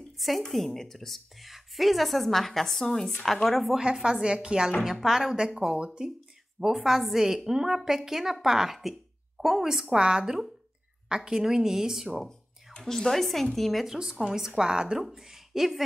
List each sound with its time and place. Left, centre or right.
0.5 s a woman's voice: centre
3.7 s a woman's voice: centre
12.7 s a woman's voice: centre
13.8 s a woman's voice: centre